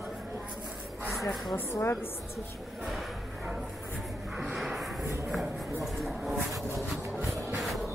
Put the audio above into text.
Всякого сладостей.